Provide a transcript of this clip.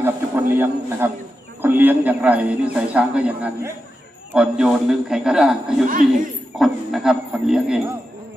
กับคนเลี้ยงนะครับ คนเลี้ยงอย่างไรนิสัยช้างก็อย่างนั้น อ่อนโยนหรือแข็งกระด้างก็อยู่ที่คนนะครับ คนเลี้ยงเอง